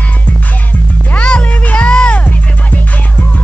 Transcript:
Yeah, Olivia!